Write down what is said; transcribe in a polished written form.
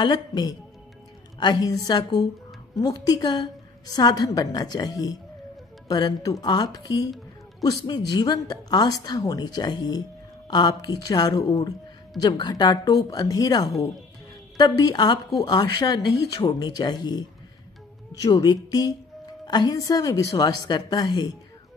हालत में अहिंसा को मुक्ति का साधन बनना चाहिए, परंतु आपकी उसमें जीवंत आस्था होनी चाहिए। आपके चारों ओर जब घटाटोप अंधेरा हो, तब भी आपको आशा नहीं छोड़नी चाहिए। जो व्यक्ति अहिंसा में विश्वास करता है,